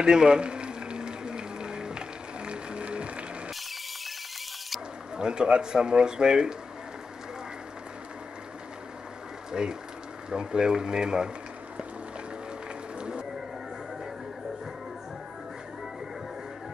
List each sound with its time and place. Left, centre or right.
0.0 s a sound: centre
5.1 s speech: right
9.5 s speech: centre